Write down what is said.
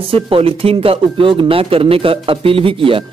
से पॉलीथीन का उपयोग न करने का अपील भी किया।